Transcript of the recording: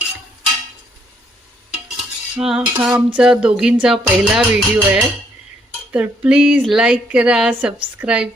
हा आमचा दोघींचा पहिला व्हिडिओ आहे, तर प्लीज लाईक करा, सबस्क्राईब.